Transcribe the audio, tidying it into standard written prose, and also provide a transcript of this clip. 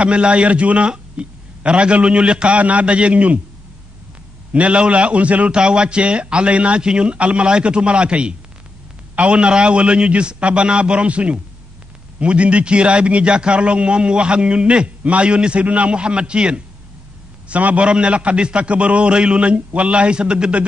Xam ne laa yarjuuna, ragaluñu liqaa naa dajeeg ñun, ne lawlaa unsilu taa wàccee alaynaa ci ñun almalaykatu malaaka yi, aw nara wala ñu gis rabbana borom suñu. Mu dindi kiiraay bi ngi jàkkaarloog moom, mu wax ak ñun ne maa yónni sayduna Muhammad ci yéen. Sama borom ne la qad istakbaroo, rëylu nañ, wallahi sa dëgg-dëgg.